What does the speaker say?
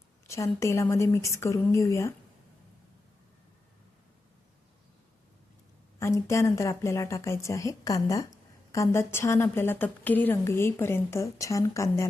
छान तेलामध्ये मिक्स करून घेऊया. आणि त्यानंतर आपल्याला टाकायचा आहे कांदा. कांदा छान आपल्याला तपकिरी रंग येईपर्यंत छान कांद्याला.